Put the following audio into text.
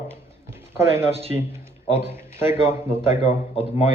W kolejności od tego do tego, od mojej.